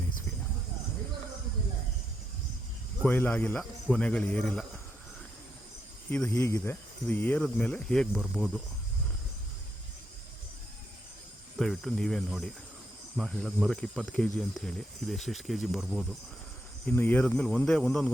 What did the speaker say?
ಇಸ್ವಿ. ಕೊಯ್ಲಾಗಿಲ್ಲ, ಗೊನೆಗಳು ಏರಿಲ್ಲ. ಇದು ಹೀಗಿದೆ. ಇದು ಏರಿದ ಮೇಲೆ ಹೇಗೆ ಬರ್ಬೋದು, ದಯವಿಟ್ಟು ನೀವೇ ನೋಡಿ. ನಾ ಹೇಳೋದು ಮರಕ್ಕೆ 20 kg ಅಂತ ಹೇಳಿ, ಇದು ಎಷ್ಟೆಷ್ಟು kg ಬರ್ಬೋದು. ಇನ್ನು ಏರಿದ ಮೇಲೆ ಒಂದೊಂದು.